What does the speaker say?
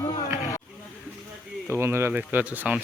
তো বন্ধুরা দেখতে পাচ্ছ সাউন্ড।